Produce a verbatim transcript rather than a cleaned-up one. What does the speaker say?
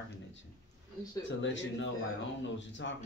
At you to let you know, like, I don't know what you're talking.